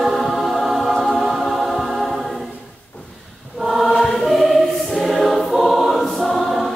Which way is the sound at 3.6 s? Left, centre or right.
Centre.